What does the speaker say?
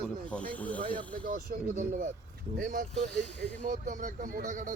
করে ফল পড়ে আছে। ভাই আপনাকে অসংখ্য ধন্যবাদ। এই মাত্র এই মুহূর্তে আমরা একটা মোটা কাটা।